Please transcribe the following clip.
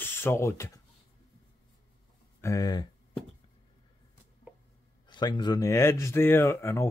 Solid things on the edge there, and